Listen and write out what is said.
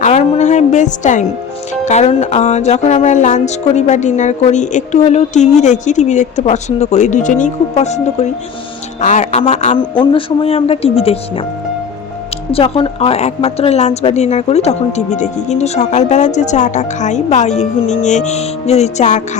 আমার মনে হয় বেস্ট টাইম, কারণ যখন আমরা লাঞ্চ করি বা ডিনার করি একটু হলেও টিভি দেখি, টিভি দেখতে পছন্দ করি, দুজনেই খুব পছন্দ করি। আর অন্য সময় আমরা টিভি দেখি না, যখন একমাত্র লাঞ্চ বা ডিনার করি তখন টিভি দেখি। কিন্তু সকালবেলা যে চাটা খাই বা ইভিনিংয়ে যদি চা খাই।